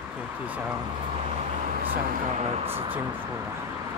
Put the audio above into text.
有点像香港的紫金山啊。